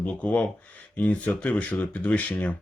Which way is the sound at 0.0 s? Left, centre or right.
Left.